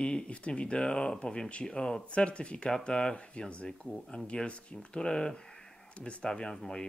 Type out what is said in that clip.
I w tym wideo opowiem Ci o certyfikatach w języku angielskim, które wystawiam w mojej